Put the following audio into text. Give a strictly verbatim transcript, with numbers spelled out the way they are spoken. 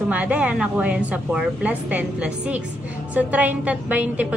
Sumada yan, nakuha yan sa four plus ten plus six. So, thirty at twenty.